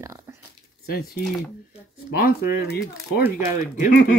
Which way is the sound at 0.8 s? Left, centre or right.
Left.